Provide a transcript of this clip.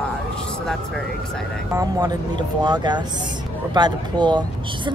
So that's very exciting. Mom wanted me to vlog us. We're by the pool. She's in